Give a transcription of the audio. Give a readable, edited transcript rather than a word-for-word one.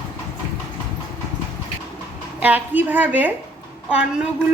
একইভাবে অন্যগুলো।